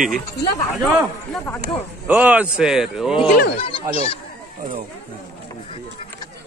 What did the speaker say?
ଓ ସେର୍, ଓ।